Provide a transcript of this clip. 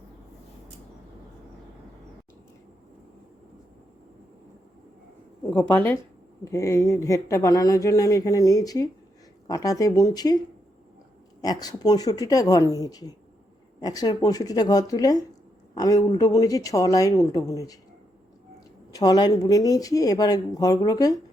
গোপালের এই ঘেরটা বানানোর জন্য আমি এখানে নিয়েছি, কাটাতে বুনছি, 165টা ঘর নিয়েছি। 165টা ঘর তুলে আমি উল্টো বুনেছি, 6 লাইন উল্টো বুনেছি, 6 লাইন বুনে নিয়েছি। এবারে ঘরগুলোকে